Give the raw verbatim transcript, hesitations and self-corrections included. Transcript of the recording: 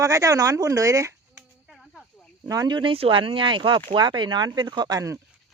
ว่าเขาเจ้านอนพุ่นเลยเด้ นอนอยู่ในสวนใหญ่ครอบครัวไปนอนเป็นครอบอัน